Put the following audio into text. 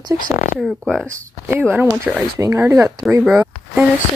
Let's accept her request. Ew, I don't want your ice wing. I already got 3, bro. Innocent.